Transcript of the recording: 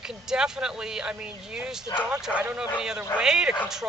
Can definitely, I mean, use the Dogtra. I don't know of any other way to control.